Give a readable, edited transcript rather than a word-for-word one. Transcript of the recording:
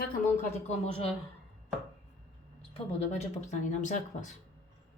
Taka mąka tylko może spowodować, że powstanie nam zakwas.